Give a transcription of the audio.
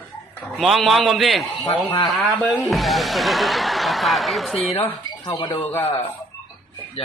มองมองผมสิ มองตาเบิ้ง ฝาก FC เนาะเข้ามาดูก็